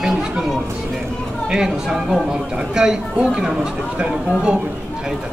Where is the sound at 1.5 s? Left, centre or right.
Centre.